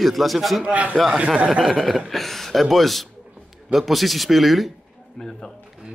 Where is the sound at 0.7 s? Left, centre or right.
Right.